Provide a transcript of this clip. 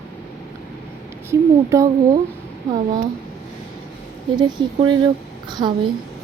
কি মোটা গো বাবা, এটা কি করে লোক খাবে?